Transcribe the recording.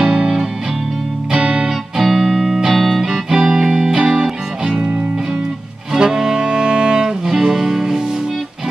(no speech)